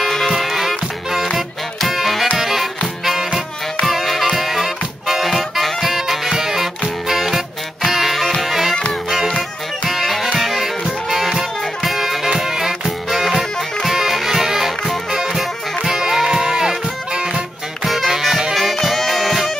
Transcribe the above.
(no speech)